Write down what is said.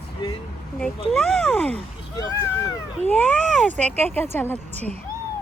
দেখলা? ইয়েস, একা একা চালাচ্ছে।